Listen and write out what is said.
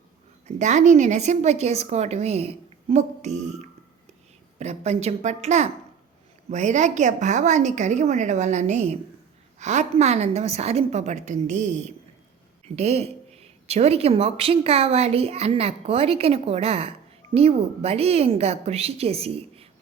దానిని నశింపచేసుకోవటమే ముక్తి. ప్రపంచం పట్ల వైరాగ్య భావాన్ని కలిగి ఉండడం వల్లనే ఆత్మానందం సాధింపబడుతుంది. అంటే చివరికి మోక్షం కావాలి అన్న కోరికను కూడా నీవు బలీయంగా కృషి చేసి.